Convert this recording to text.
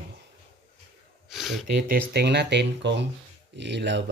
So, testing natin kung iilaw ba.